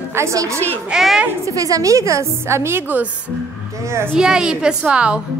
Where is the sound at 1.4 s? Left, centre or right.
Right.